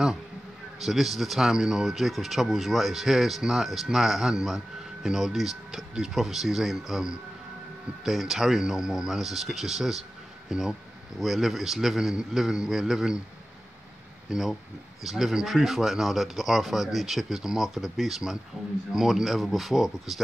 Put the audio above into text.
Now. So this is the time, you know, Jacob's trouble is right. It's here. It's not. It's nigh at hand, man. You know, these prophecies ain't they ain't tarrying no more, man. As the scripture says, you know, we're living. It's living. You know, it's living proof right now that the RFID chip is the mark of the beast, man, more than ever before, because the